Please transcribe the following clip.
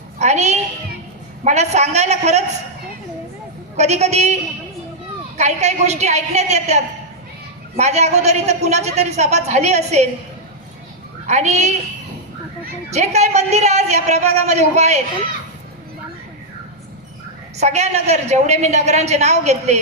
आणि मला सांगायला खरंच कधी कधी काही काही गोष्टी ऐकण्यात येतात. माझ्या अगोदर इथं कुणाची तरी सभा झाली असेल आणि जे काही मंदिर आज या प्रभागामध्ये उभं आहेत, सगळ्या नगर, जेवढे मी नगरांचे नाव घेतले.